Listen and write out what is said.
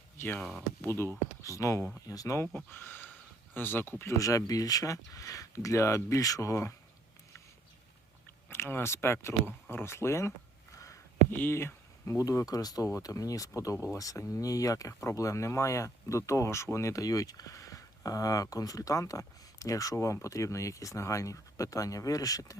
Я буду знову і знову, закуплю вже більше для більшого спектру рослин і буду використовувати. Мені сподобалося, ніяких проблем немає. До того ж, вони дають консультанта, якщо вам потрібно якісь нагальні питання вирішити.